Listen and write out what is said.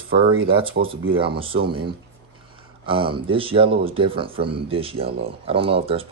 Furry, that's supposed to be there, I'm assuming. This yellow is different from this yellow. I don't know if they're supposed